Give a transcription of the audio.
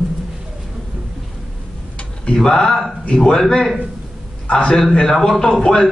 Y va y vuelve a hacer el aborto, vuelve.